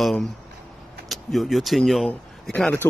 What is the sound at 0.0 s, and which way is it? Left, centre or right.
Speech, centre.